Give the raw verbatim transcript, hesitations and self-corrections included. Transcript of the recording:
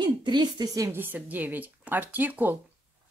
триста семьдесят девять артикул.